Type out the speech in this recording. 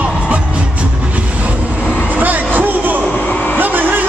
Vancouver, let me hear you.